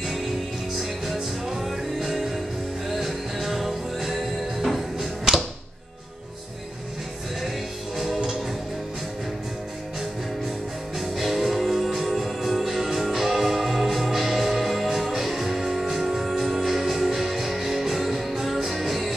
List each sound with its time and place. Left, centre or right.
0.7 s music: centre
4.9 s a sound: centre
7.4 s music: centre
11.0 s music: centre